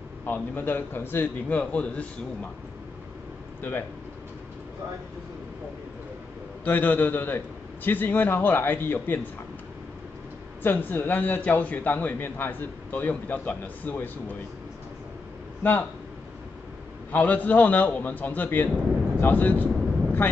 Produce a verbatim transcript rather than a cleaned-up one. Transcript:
好，你们的可能是零二或者是十五嘛，对不对？ I D 就是你后面的那个。对对对对对，其实因为它后来 I D 有变长，正式的，但是在教学单位里面，它还是都用比较短的四位数而已。那好了之后呢，我们从这边，老师看。